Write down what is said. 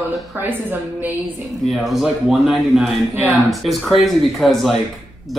The price is amazing. Yeah, it was like $199, and it was crazy because like